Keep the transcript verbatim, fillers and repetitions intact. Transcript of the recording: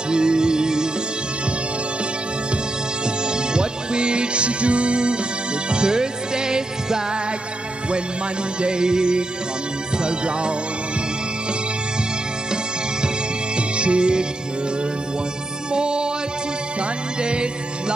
And what will she do with Thursday's rag when Monday comes around? She'll turn once more to Sunday's.